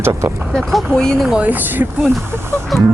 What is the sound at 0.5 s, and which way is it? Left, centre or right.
Speech, centre.